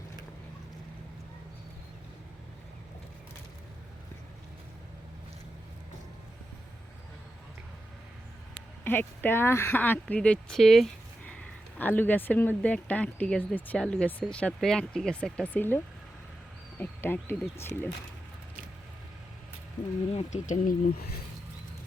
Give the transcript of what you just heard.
একটা আঁকড়ি দিচ্ছে আলু গাছের মধ্যে, একটা আঁকটি গাছ দিচ্ছে আলু গাছের সাথে। আঁকটি গাছ একটা ছিল, একটা আঁকটি দিচ্ছিল। আমি আঁকটিটা নিব।